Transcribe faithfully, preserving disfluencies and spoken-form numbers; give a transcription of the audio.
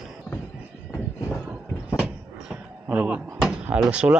Halos wala.